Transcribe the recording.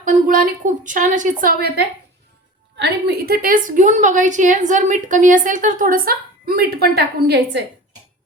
पण गुळाने खूप छान अशी चव येते. आणि इथे टेस्ट घेऊन बघायची आहे, जर मीठ कमी असेल तर थोडंसं मीठ पण टाकून घ्यायचंय.